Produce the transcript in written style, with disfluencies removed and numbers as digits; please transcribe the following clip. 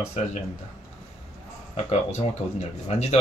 마사지 한다. 아까 오성학교 어딘지 알겠 만지다.